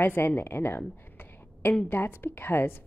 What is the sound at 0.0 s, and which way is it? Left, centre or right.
Speech, left.